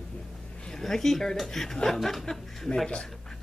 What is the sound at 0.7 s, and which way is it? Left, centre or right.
Speech, centre.